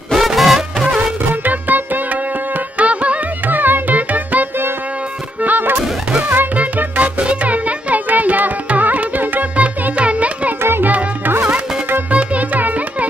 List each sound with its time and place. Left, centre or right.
0.1 s music: centre
0.9 s music: right
2.8 s music: right
10.6 s music: right
10.9 s music: right